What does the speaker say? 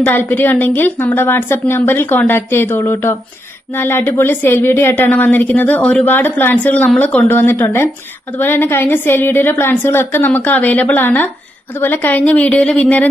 താല്പര്യം ഉണ്ടെങ്കിൽ നമ്മുടെ വാട്സപ്പ് നമ്പറിൽ കോൺടാക്ട് ചെയ്തോളൂ കേട്ടോ. നല്ല അടിപൊളി സെയിൽ വീഡിയോ ആയിട്ടാണ് വന്നിരിക്കുന്നത്. ഒരുപാട് പ്ലാന്റ്സുകൾ നമ്മൾ കൊണ്ടുവന്നിട്ടുണ്ട്. അതുപോലെ തന്നെ കഴിഞ്ഞ സെയിൽ വീഡിയോയിലെ പ്ലാന്റ്സുകളൊക്കെ നമുക്ക് അവൈലബിൾ ആണ്. അതുപോലെ കഴിഞ്ഞ വീഡിയോയിൽ വിന്നറെ